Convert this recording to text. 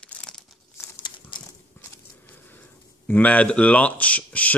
Med Lotch.